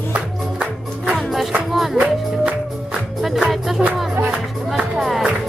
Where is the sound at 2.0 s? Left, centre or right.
Centre.